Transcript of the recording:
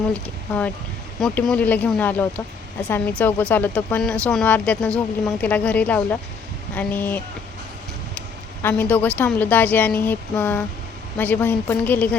मुलगी मोठी मुलीला घेऊन आलो होतो. असं आम्ही चौघं चालवतो, पण सोनू अर्ध्यातनं झोपली, मग तिला घरी लावलं आणि आम्ही दोघंच थांबलो. दाजी आणि हे माझी बहीण पण गेली घरी.